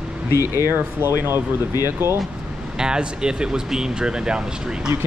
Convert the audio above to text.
The air flowing over the vehicle as if it was being driven down the street. You can